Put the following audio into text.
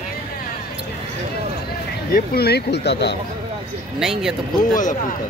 ये पुल नहीं खुलता था। नहीं, ये तो वो वाला पुल था।